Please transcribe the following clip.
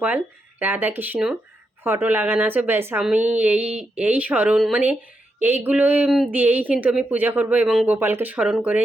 Gopal, Radhakrishna photo লাগানো আছে। ব্যাস, আমি এই স্মরণ মানে এইগুলো দিয়েই কিন্তু আমি পূজা করব এবং গোপালকে স্মরণ করে।